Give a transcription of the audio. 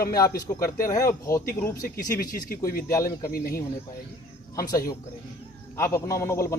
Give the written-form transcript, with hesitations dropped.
में आप इसको करते रहें और भौतिक रूप से किसी भी चीज़ की कोई विद्यालय में कमी नहीं होने पाएगी। हम सहयोग करेंगे। आप अपना मनोबल।